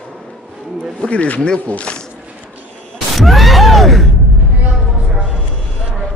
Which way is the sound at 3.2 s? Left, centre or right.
Centre.